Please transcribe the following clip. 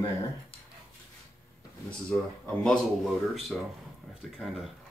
There. And this is a muzzle loader, so I have to kind of